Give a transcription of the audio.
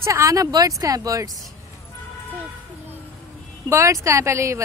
अच्छा आना, बर्ड्स कहाँ है? बर्ड्स कहाँ है पहले ये।